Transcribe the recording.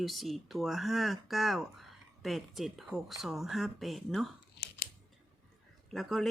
อยู่ 4 ตัว 59 87 62 58 เนาะ แล้วก็เล